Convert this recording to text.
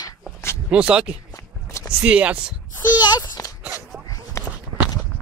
Nu saki. Siets. Siets.